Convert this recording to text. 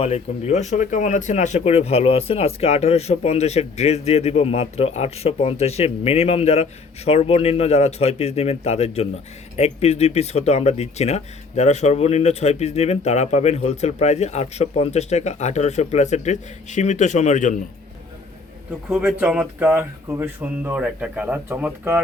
আলাইকুম ভিউয়ার, সবাই কেমন আছেন? আশা করি ভালো আছেন। আজকে 1850-এর ড্রেস দিয়ে দিব মাত্র 850-এ। মিনিমাম যারা সর্বনিম্ন যারা 6 পিস নেবেন তাদের জন্য, এক পিস দুই পিস হতো আমরা দিচ্ছি না। যারা সর্বনিম্ন 6 পিস নেবেন তারা পাবেন হোলসেল প্রাইসে 850 টাকা, 1800 প্লাসের ড্রেস সীমিত সময়ের জন্য। তো খুবই চমৎকার, খুবই সুন্দর একটা কালার, চমৎকার।